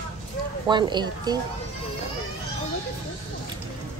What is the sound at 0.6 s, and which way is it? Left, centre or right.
Speech, centre.